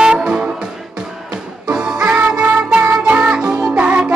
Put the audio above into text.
あなたがいた。